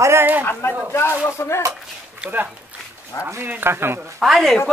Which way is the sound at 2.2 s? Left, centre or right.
Centre.